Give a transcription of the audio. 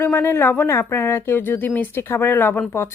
পরিমাণে লবণ, আপনারা কেউ যদি মিষ্টি খাবারে লবণ পছন্দ